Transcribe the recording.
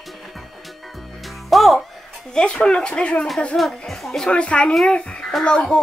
Oh, this one looks different because look, this one is tinier. The logo.